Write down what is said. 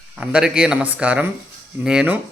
అందరికీ నమస్కారం. నేను.